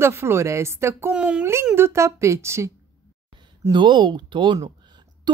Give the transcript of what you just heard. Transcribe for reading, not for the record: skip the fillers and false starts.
A floresta como um lindo tapete. No outono,